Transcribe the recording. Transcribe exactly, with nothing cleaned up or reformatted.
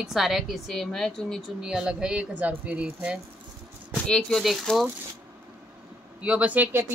सारे के सेम है, चुन्नी चुन्नी अलग है, एक हजार रुपये रेट है। एक यो देखो, यो बस एक के।